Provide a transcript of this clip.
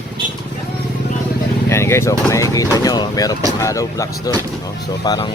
Yan guys, so kung nakikita nyo, meron pang hollow blocks doon, no? So parang